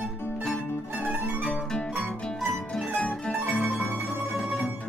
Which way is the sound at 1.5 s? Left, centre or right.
Left.